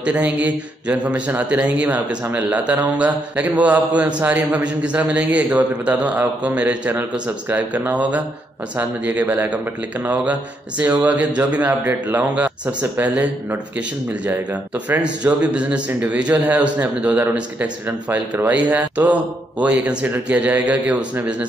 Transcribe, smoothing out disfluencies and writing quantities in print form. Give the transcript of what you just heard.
रहेंगी, जो इन्फॉर्मेशन आती रहेंगी मैं आपके सामने लाता रहूंगा। लेकिन वो आपको सारी इन्फॉर्मेशन किस तरह मिलेंगी, एक दफ़ा फिर बता दूं, आपको मेरे चैनल को सब्सक्राइब करना होगा और साथ में दिए गए बेल आइकन पर क्लिक करना होगा। इससे ये होगा कि जो भी मैं अपडेट लाऊंगा सबसे पहले नोटिफिकेशन मिल जाएगा। तो फ्रेंड्स, जो भी बिजनेस इंडिविजुअल है उसने अपने 2019 की tax return file करवाई है तो वो ये कंसिडर किया जाएगा कि उसने बिजनेस।